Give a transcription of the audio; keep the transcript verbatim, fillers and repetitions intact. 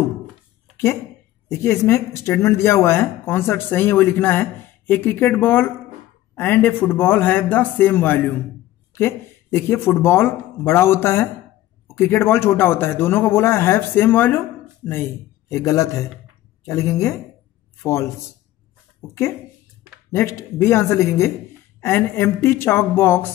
Okay, देखिए इसमें एक स्टेटमेंट दिया हुआ है, कौन सा सही है वो लिखना है। A cricket ball and a football have the same volume. Okay, देखिए फुटबॉल बड़ा होता है, क्रिकेट बॉल छोटा होता है, दोनों को बोला है have same volume, नहीं ये गलत है, क्या लिखेंगे? False. Okay, next B answer लिखेंगे, an empty chalk box.